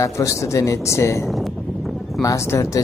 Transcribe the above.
প্রস্তুতি নিচ্ছে মাছ ধরতে।